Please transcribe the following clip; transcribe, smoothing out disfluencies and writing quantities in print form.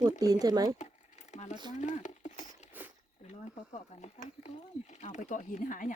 ปวดตีนใช่ไหม มาแล้วจ้า เดี๋ยวรอให้เขาเกาะกันนะคะทุกคนเอาไปเกาะหินหายเนี่ย